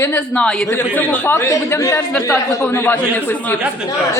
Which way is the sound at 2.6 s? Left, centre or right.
Left.